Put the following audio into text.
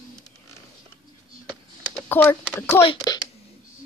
Record, record.